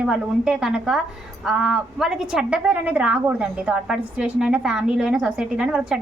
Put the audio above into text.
వాళ్ళు ఉంటే కనుక వాళ్ళకి చెడ్డ పేరు అనేది రాకూడదండి. Third party situation అయినా, ఫ్యామిలీలో అయినా, సొసైటీలో అయినా వాళ్ళకి చెడ్డ.